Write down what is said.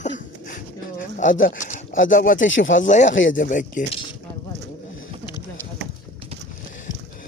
Adam ateşi fazla yakıyor demek ki. Var var oradan. Oradan.